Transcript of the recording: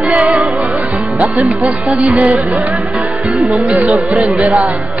La tempesta di neve non mi sorprenderà.